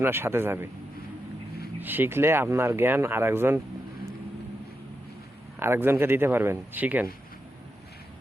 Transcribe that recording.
আপনার সাথে যাবে। শিখলে আপনার জ্ঞান আরেকজনকে দিতে পারবেন। শিখেন।